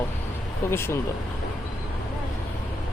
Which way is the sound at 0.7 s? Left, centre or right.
Centre.